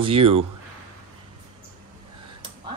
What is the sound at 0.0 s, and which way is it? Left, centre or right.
Speech, centre.